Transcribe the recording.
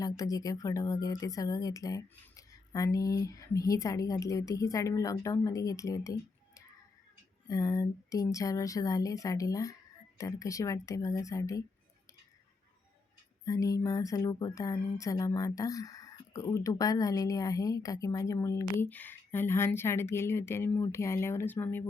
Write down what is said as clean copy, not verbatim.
लागतं जे काही फळं वगैरे ते सगळं घेतलं आहे. आणि ही साडी घातली होती. ही साडी मी लॉकडाऊनमध्ये घेतली होती. 3-4 वर्ष झाले साडीला. तर कशी वाटते बघा साडी. आणि मग असा लुक होता. आणि चला मग आता दुपार झालेली आहे, का की माझी मुलगी लहान शाळेत गेली होती आणि मोठी आल्यावरच मग मी.